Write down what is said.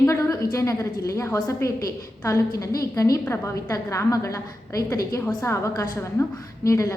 ಬೆಂಗಳೂರು ವಿಜಯನಗರ ಜಿಲ್ಲೆಯ ಹೊಸಪೇಟೆ ತಾಲೂಕಿನಲ್ಲಿ ಗಣಿ ಪ್ರಭಾವಿತ ಗ್ರಾಮಗಳ ರೈತರಿಗೆ ಹೊಸ ಅವಕಾಶವನ್ನು ನೀಡಲಾಗಿದೆ.